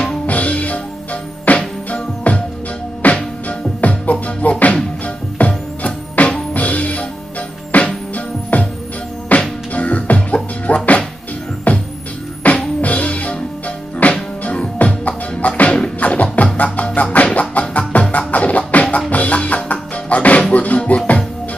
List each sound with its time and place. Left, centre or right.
0.3 s music: left